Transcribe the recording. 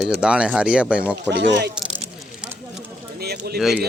જો દાણે હારી હે ભાઈ મગફળી, જો જોઈ લો.